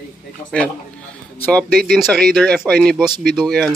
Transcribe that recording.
Ayan. So update din sa Raider FI ni Boss Bido. Ayan.